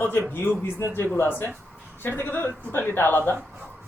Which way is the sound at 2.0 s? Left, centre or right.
Left.